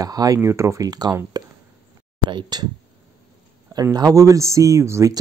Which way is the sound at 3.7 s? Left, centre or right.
Right.